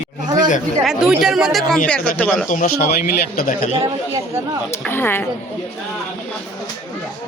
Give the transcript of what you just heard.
হ্যাঁ, দুইটার মধ্যে কম্পেয়ার করতে বলো। তোমরা সবাই মিলে একটা দেখালে। হ্যাঁ।